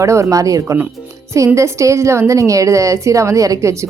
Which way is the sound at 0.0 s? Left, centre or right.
Right.